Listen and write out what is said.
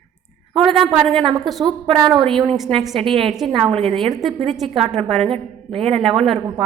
அவ்வளோதான் பாருங்கள், நமக்கு சூப்பரான ஒரு evening snacks ready ஆகிடுச்சு. நான் உங்களுக்கு இதை எடுத்து பிரித்து காட்டுறேன் பாருங்கள், வேறு லெவலில் இருக்கும்.